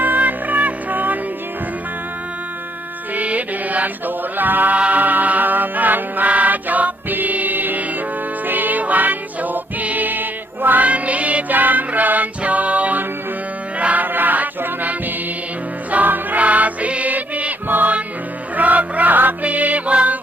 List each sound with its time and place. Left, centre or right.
0.0 s music: right
3.2 s music: right
10.8 s music: right